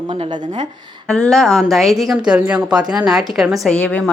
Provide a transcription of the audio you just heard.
ரொம்ப நல்லதுங்க. நல்லா அந்த ஐதீகம் தெரிஞ்சவங்க பார்த்தீங்கன்னா ஞாயிற்றுக்கிழமை செய்யவே.